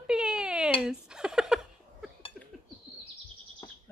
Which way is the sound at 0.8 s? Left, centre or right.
Centre.